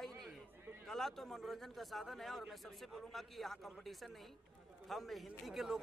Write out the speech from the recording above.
ही नहीं है। कला तो मनोरंजन का साधन है और मैं सबसे बोलूँगा कि यहाँ कंपटीशन नहीं, हम हिंदी के लोग।